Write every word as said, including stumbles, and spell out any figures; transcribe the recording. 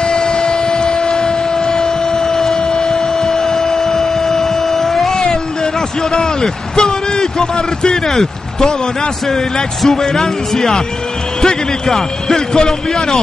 Gol de Nacional, Federico Martínez. Todo nace de la exuberancia técnica del colombiano.